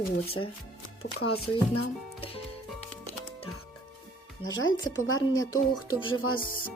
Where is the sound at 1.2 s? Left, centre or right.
Left.